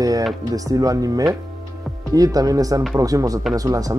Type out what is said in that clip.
De estilo anime. Y también están próximos a tener su lanzamiento.